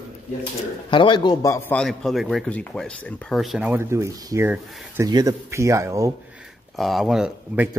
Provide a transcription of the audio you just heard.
Yes, sir. How do I go about filing public records requests in person? I want to do it here. Since you're the PIO, I want to make the